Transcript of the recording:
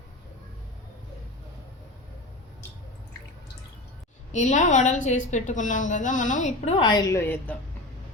ఇలా వడలు చేసి పెట్టుకున్నాం కదా మనం, ఇప్పుడు ఆయిల్లో వేద్దాం.